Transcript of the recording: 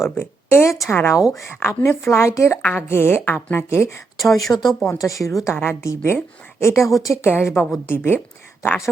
করবে। এছাড়াও আপনি ফ্লাইটের আগে আপনাকে 650 ইউরো তারা দিবে, এটা হচ্ছে ক্যাশ বাবদ দিবে। তো আশা